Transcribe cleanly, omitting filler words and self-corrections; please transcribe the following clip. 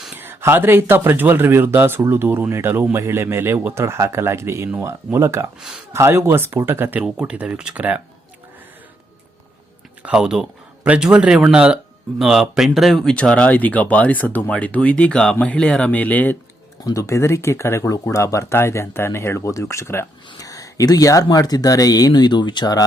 ಆದರೆ ಇತ್ತ ಪ್ರಜ್ವಲ್ ವಿರುದ್ಧ ಸುಳ್ಳು ದೂರು ನೀಡಲು ಮಹಿಳೆ ಮೇಲೆ ಒತ್ತಡ ಹಾಕಲಾಗಿದೆ ಎನ್ನುವ ಮೂಲಕ ಆಯೋಗ ಸ್ಫೋಟಕ ತಿರುವು ಕೊಟ್ಟಿದೆ ವೀಕ್ಷಕರೇ. ಹೌದು, ಪ್ರಜ್ವಲ್ ರೇವಣ್ಣ ಪೆನ್ಡ್ರೈವ್ ವಿಚಾರ ಇದೀಗ ಭಾರಿ ಸದ್ದು ಮಾಡಿದ್ದು, ಇದೀಗ ಮಹಿಳೆಯರ ಮೇಲೆ ಒಂದು ಬೆದರಿಕೆ ಕರೆಗಳು ಕೂಡ ಬರ್ತಾ ಇದೆ ಅಂತಾನೆ ಹೇಳ್ಬೋದು ವೀಕ್ಷಕರೇ. ಇದು ಯಾರು ಮಾಡ್ತಿದ್ದಾರೆ, ಏನು ಇದು ವಿಚಾರ?